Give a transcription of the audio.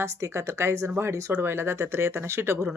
असते का तर काही जण भाडी सोडवायला जातात तर येताना शिटं भरून.